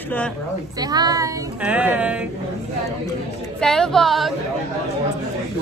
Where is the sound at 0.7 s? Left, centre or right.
Centre.